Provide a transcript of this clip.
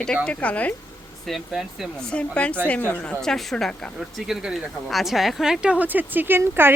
এটা একটা colour, same pant same ওড়না, same pant same ওড়না, 400 টাকা। এবার চিকেন কারি দেখাবো। আচ্ছা, এখন একটা হচ্ছে চিকেন কারি।